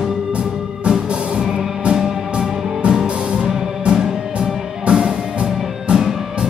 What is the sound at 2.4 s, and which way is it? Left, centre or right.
Music, right.